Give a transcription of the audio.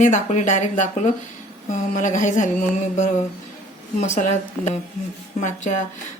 दाखवली, डायरेक्ट दाखवलं. मला घाई झाली म्हणून मी मसाला मागच्या.